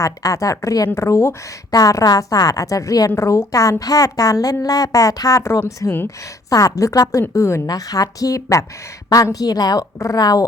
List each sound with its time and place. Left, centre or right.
0.0 s a woman's voice: left
1.7 s a woman's voice: left
7.7 s a woman's voice: left